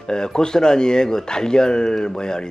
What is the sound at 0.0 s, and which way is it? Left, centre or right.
Speech, left.